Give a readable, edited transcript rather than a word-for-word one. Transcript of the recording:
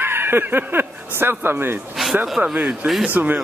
Certamente, certamente, é isso mesmo.